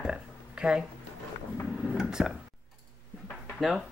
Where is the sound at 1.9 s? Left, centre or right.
Centre.